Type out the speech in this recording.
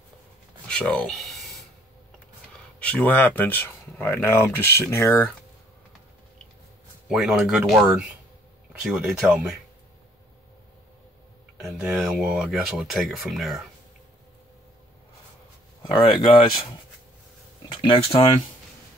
So, see what happens. Right now, I'm just sitting here waiting on a good word. See what they tell me. And then, well, I guess we'll take it from there. All right, guys. Next time.